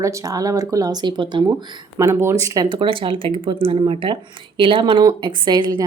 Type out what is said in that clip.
చాలా వరకు లాస్ అయిపోతాము. మన బోన్ స్ట్రెంత్ కూడా చాలా తగ్గిపోతుంది అనమాట. ఇలా మనం ఎక్సర్సైజ్లు.